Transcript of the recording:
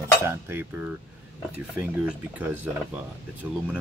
Sandpaper with your fingers because of it's aluminum.